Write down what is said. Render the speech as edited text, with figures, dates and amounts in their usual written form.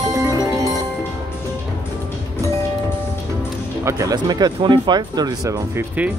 Okay, let's make it 25, 37.50.